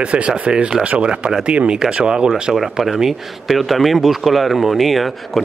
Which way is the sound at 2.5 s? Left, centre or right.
Centre.